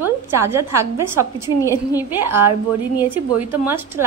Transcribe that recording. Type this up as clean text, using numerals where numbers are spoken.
যা যা থাকবে সব কিছু নিয়ে নিবে। আর বড়ি নিয়েছি, বড়ি তো মাস্ট।